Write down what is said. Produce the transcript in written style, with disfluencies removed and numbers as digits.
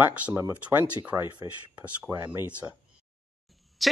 Maximum of 20 crayfish per square metre.